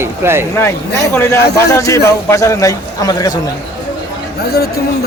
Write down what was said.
প্রায় নাই, এখন এটা বাজার যে বাজারে নাই, আমাদের কাছেও নাই। বাজারে তেমন।